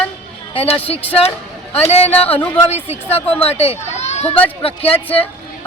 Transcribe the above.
એના શિક્ષણ અને એના અનુભવી શિક્ષકો માટે ખૂબ જ પ્રખ્યાત છે.